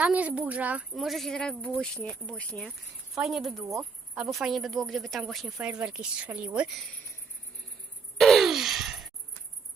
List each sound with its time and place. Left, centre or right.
0.0 s speech: right
0.9 s speech: centre
1.4 s speech: centre
3.2 s speech: centre
5.6 s speech: centre
8.2 s sigh: centre